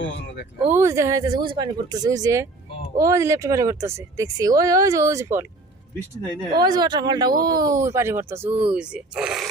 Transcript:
ও দেখা যাইতেছে, ওই যে পানি পড়তেছে, ওই যে ওই যে লেফটে পানি পড়তেছে দেখছি, ওই ওই যে ওই যে ফল, বৃষ্টি নাই না, ওই যে ওয়াটারফলটা, ওই পানি পড়তেছে, ওই যে।